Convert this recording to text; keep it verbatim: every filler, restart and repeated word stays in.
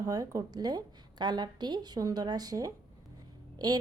হয়, করলে কালারটি সুন্দর আসে। এর।